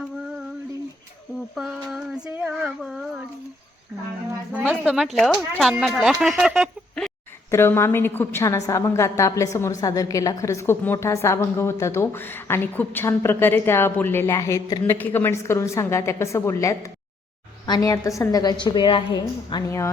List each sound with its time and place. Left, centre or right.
1.5 s a sound: centre
2.3 s female singing: right
2.8 s a sound: centre
4.5 s a sound: centre
4.9 s speech: centre
7.5 s a woman's voice: left
8.4 s a woman's voice: left
14.3 s a woman's voice: left
14.9 s a woman's voice: left
18.5 s a woman's voice: left
19.6 s a woman's voice: left